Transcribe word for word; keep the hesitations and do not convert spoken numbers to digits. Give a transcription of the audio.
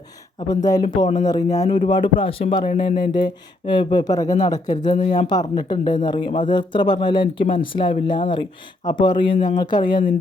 അപ്പോൾ എന്തായാലും പോകണമെന്നറിയും. ഞാൻ ഒരുപാട് പ്രാവശ്യം പറയണേ എന്റെ പിറകെ നടക്കരുതെന്ന് ഞാൻ പറഞ്ഞിട്ടുണ്ടെന്നറിയും. അത് എത്ര പറഞ്ഞാലും എനിക്ക് മനസ്സിലാവില്ല എന്നറിയും. അപ്പോൾ അറിയും, ഞങ്ങൾക്കറിയാം നിന്റെ.